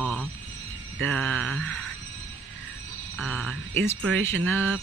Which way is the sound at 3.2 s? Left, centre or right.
Centre.